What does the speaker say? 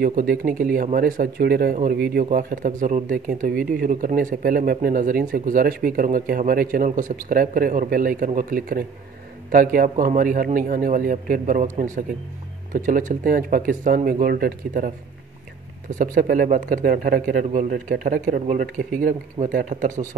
Video को देखने के लिए हमारे साथ जुड़े रहें और वीडियो को आखिर तक ज़रूर देखें। तो वीडियो शुरू करने से पहले मैं अपने नाज़रीन से गुजारिश भी करूंगा कि हमारे चैनल को सब्सक्राइब करें और बेल आइकन को क्लिक करें ताकि आपको हमारी हर नई आने वाली अपडेट बर वक्त मिल सके। तो चलो चलते हैं आज पाकिस्तान में गोल्ड रेट की तरफ। तो सबसे पहले बात करते हैं 18 carat gold rate के। 18 carat gold rate के फी ग्राम की कीमत है 7800।